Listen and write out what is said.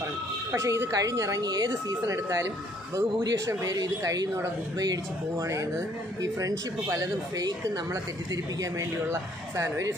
പക്ഷേ ഇത് കഴിഞ്ഞിറങ്ങി ഏത് സീസൺ എടുത്താലും ബഹുഭൂരിപക്ഷം പേരും ഇത് കഴിയുന്നതോടെ ഗുഡ് ബൈ അടിച്ച് പോവുകയാണ് ചെയ്യുന്നത്. ഈ ഫ്രണ്ട്ഷിപ്പ് പലതും ഫേക്ക്, നമ്മളെ തെറ്റിദ്ധരിപ്പിക്കാൻ വേണ്ടിയുള്ള സാധനം. ഒരു